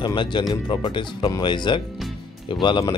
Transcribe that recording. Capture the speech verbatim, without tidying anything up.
M S Genuine Properties from Vizag. ఇవాళ మనకి.